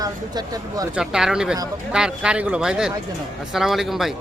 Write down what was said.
দু চারটা নেবো। দু চারটা আরো নেবেন। কার কার এগুলো ভাইদের? আসসালামু আলাইকুম ভাই।